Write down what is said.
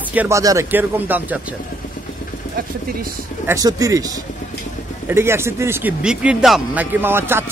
আজকের বাজারে কিরকম দাম চাচ্ছেন? 130। 130। এটা কি 130 কি বিক্রির দাম নাকি মামা চাচ্ছে?